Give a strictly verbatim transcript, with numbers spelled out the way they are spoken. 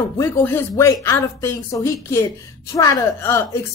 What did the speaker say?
Wiggle his way out of things so he can try to uh,